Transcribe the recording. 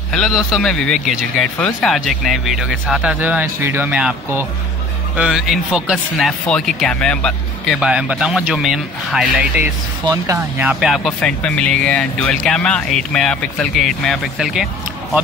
Hello दोस्तों, मैं विवेक gadget guide for से आज एक नए वीडियो के साथ आ गया हूँ। इस वीडियो में आपको इनफोकस स्नैप 4 के कैमरे के बारे में बताऊंगा, जो मेन हाईलाइट है इस फ़ोन का। यहाँ पे आपको फ्रंट में मिलेगा dual camera 8 megapixel के, 8 मेगापिक्सल के, और